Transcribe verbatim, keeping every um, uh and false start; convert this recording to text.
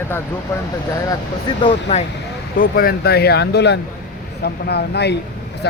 जोपर्यंत जाहिरात प्रसिद्ध होत नाही तोपर्यंत हे आंदोलन संपणार नाही. असा.